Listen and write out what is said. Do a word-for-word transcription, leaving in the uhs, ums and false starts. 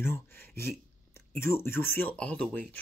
You know, he, you you feel all the way.